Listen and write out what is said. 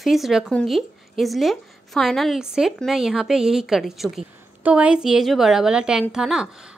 Fish रखूँगी, इसलिए final set मैं यहाँ पे यही कर चुकी। तो गाइस ये जो बड़ा वाला टैंक था ना,